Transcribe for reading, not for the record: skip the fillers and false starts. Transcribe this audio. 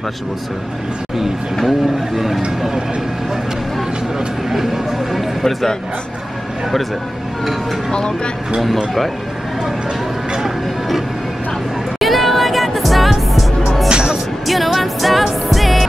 Vegetables too. Beef moving. What is that? What is it? One gut. One gut. You know I got the sauce. You know I'm saucy.